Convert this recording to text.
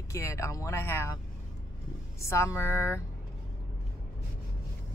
It. I want to have summer.